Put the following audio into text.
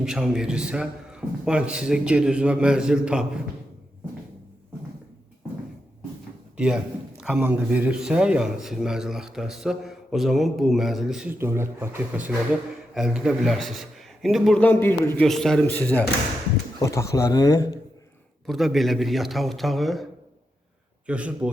İmkan verirsə, bank sizə get özünə mənzil tap deyə komanda veribsə, yəni siz mənzil axtarırsa, o zaman bu mənzili siz dövlət ipotekası ilə də əldə edə bilərsiniz. İndi buradan bir-bir göstərim sizə otaqları. Burada belə bir yataq otağı. Görürsünüz, bu.